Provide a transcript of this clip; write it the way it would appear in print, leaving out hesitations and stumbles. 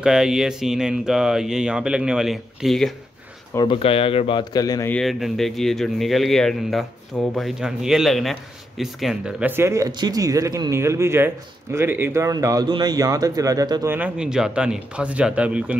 बकाया ये सीन है इनका, ये यहाँ पे लगने वाले हैं, ठीक है। और बकाया अगर बात कर लेना ये डंडे की, ये जो निकल गया है डंडा, तो भाई जान ये लगना है इसके अंदर। वैसे यार ये अच्छी चीज़ है, लेकिन निकल भी जाए, अगर एक दो मैं डाल दूँ ना यहाँ तक चला जाता है तो है ना कहीं जाता नहीं, फंस जाता है बिल्कुल।